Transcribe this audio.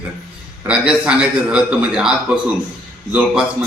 राज्यात सांगायचं झालं तर म्हणजे आजपासून जवळपास.